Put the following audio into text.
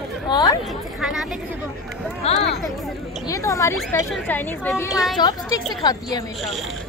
और खाना आता है किसी को? हाँ, ये तो हमारी special Chinese baby है, ये चॉपस्टिक से खाती है हमेशा।